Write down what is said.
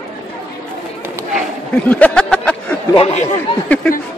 लड़ गया।